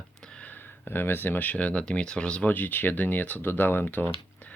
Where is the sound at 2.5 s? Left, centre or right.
Left.